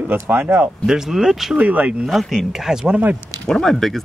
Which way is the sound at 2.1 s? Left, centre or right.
Centre.